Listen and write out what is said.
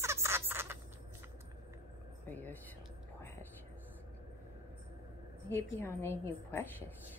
Oh, you're so precious. Maybe I'll name you Precious.